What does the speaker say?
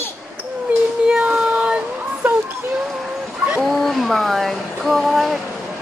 Minion, so cute. Oh my god.